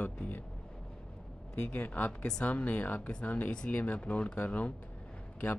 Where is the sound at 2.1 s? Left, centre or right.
Centre.